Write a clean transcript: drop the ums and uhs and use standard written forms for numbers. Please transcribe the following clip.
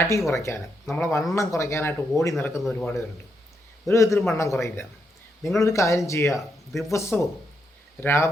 തടി കുറയ്ക്കാൻ, നമ്മളെ വണ്ണം കുറയ്ക്കാനായിട്ട് ഓടി നടക്കുന്ന ഒരുപാട് പേരുണ്ട്. ഒരു വിധത്തിലും വണ്ണം കുറയില്ല. നിങ്ങളൊരു കാര്യം ചെയ്യുക, ദിവസവും രാവിലെ.